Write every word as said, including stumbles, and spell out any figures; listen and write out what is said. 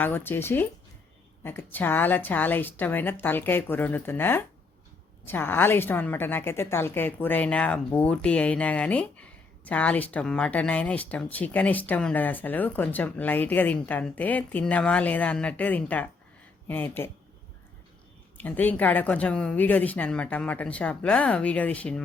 వచ్చేసి నాకు చాలా చాలా ఇష్టమైన తలకాయ కూర వండుతున్నా. చాలా ఇష్టం అనమాట నాకైతే. తలకాయ కూర అయినా బోటి అయినా కానీ చాలా ఇష్టం. మటన్ అయినా ఇష్టం, చికెన్ ఇష్టం ఉండదు అసలు. కొంచెం లైట్గా తింటా అంతే, తిన్నామా లేదా అన్నట్టుగా తింటా నేనైతే అంతే. ఇంకా ఆడ కొంచెం వీడియో తీసిన అనమాట, మటన్ షాప్లో వీడియో తీసిండు.